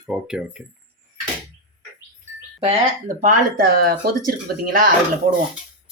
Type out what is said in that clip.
Okay okay. இப்போ இந்த பால் கொதிச்சிருக்கு பார்த்தீங்களா, அதில் போடுவோம்.